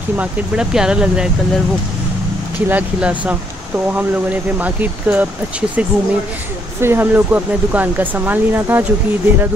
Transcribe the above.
Market बड़ा प्यारा लग रहा है, कलर वो खिला खिला सा। तो हम लोगों ने फिर मार्केट अच्छे से घूमे। फिर हम लोग को अपने दुकान का सामान लेना था जो कि देहरादून।